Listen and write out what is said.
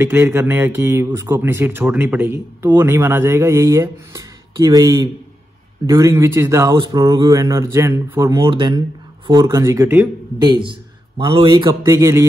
Declare करने का कि उसको अपनी सीट छोड़नी पड़ेगी, तो वो नहीं माना जाएगा। यही है कि भाई during which is the house prorogue and adjourned for more than 4 consecutive days। मान लो एक हफ्ते के लिए।